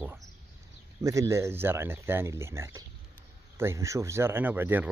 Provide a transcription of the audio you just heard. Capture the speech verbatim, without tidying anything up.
مثل زرعنا الثاني اللي هناك. طيب نشوف زرعنا وبعدين.